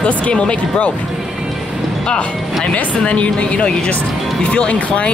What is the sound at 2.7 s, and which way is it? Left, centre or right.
Speech, left.